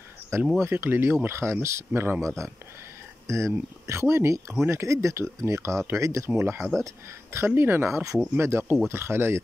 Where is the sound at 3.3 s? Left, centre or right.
Right.